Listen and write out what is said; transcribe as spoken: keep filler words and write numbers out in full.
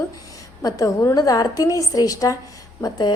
ಮತ್ತು ಹೂರ್ಣದ ಆರತಿನೇ ಶ್ರೇಷ್ಠ. ಮತ್ತು.